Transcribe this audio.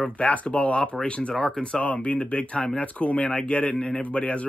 of basketball operations at Arkansas and being the big time. And that's cool, man. I get it. And everybody has their